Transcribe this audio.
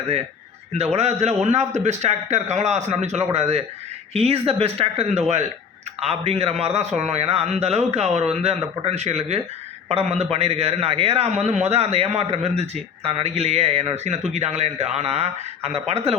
இந்த உலகத்தில் one of the best actor Kamal Haasan அப்படின்னு சொல்லக்கூடாது. He is the best actor in the world அப்படிங்கிற மாதிரி தான் சொல்லணும். ஏன்னா அந்த அளவுக்கு அவர் வந்து அந்த பொட்டன்ஷியலுக்கு படம் வந்து பண்ணியிருக்காரு. நான் ஹேராம் வந்து மொதல் அந்த ஏமாற்றம் இருந்துச்சு, நான் நடிக்கலையே, என்னோடய சீனை தூக்கிட்டாங்களேன்ட்டு. ஆனால் அந்த படத்தில்.